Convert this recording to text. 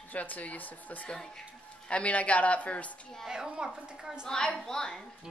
Draw two, Yusuf. Let's go. I mean, I got out first. Yeah. Hey, Omar, put the cards down. Well, I won.